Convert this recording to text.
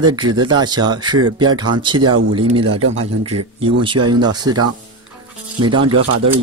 的纸的大小是边长7.5厘米的正方形纸，一共需要用到4张，每张折法都是。